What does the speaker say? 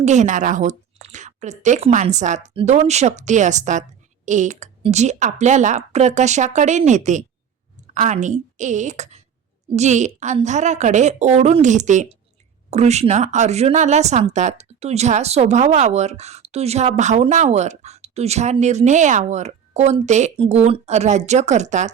घेणार आहोत. प्रत्येक माणसात दोन शक्ती असतात. एक जी आपल्याला प्रकाशाकडे नेते आणि एक जी अंधाराकडे ओढून घेते. कृष्ण अर्जुनाला सांगतात, तुझ्या स्वभावावर, तुझ्या भावनावर, तुझ्या निर्णयावर कोणते गुण राज्य करतात.